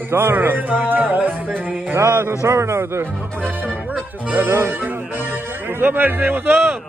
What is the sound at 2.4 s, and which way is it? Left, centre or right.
Speech, right.